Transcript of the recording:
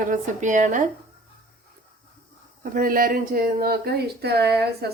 റെസിപ്പിയാണ്. അപ്പോഴെല്ലാവരും ചെയ്ത് നോക്കുക. ഇഷ്ടമായ.